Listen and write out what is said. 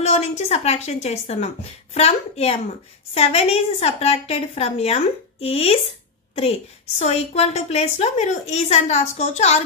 నుంచి సబ్ట్రాక్షన్ చేస్తున్నాం. From M. 7 is subtracted from M is 3. So equal to ప్లేస్లో మీరు ఈజ్ అని రాసుకోవచ్చు, ఆర్.